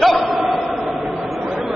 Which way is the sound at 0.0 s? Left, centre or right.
Centre.